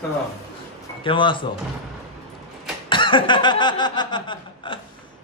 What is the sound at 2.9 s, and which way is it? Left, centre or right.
Chuckle, centre.